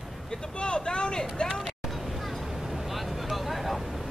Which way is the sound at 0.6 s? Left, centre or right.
Left.